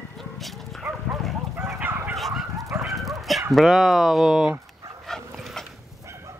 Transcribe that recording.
Bravo.